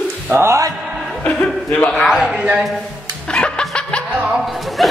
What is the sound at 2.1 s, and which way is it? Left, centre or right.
Speech, centre.